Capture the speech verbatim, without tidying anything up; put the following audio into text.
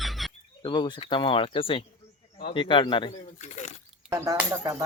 तर बघू शकता मावळ कसं आहे, हे काढणार आहे.